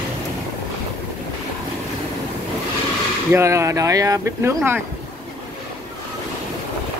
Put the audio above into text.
Giờ đợi bếp nướng thôi.